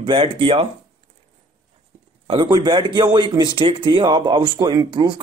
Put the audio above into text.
Bad किया, अगर कोई बैड किया वो एक मिस्टेक थी, आप उसको इम्प्रूव।